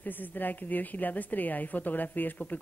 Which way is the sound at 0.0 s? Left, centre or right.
Left.